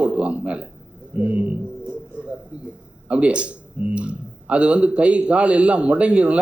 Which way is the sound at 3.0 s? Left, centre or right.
Right.